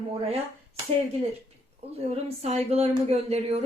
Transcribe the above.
Oraya. Sevgiler oluyorum, saygılarımı gönderiyorum.